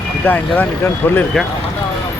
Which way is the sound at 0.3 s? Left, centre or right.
Left.